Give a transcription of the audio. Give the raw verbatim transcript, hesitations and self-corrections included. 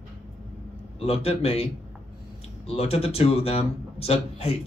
Looked at me, looked at the two of them, said, "Hey,